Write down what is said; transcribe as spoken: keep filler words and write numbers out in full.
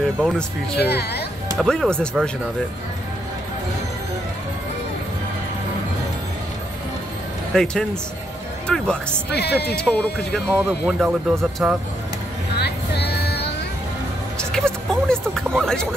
Bonus feature. Yeah. I believe it was this version of it. Hey, tens, three bucks, three fifty total, because you got all the one dollar bills up top. Awesome. Just give us the bonus though. Come on, I just want to.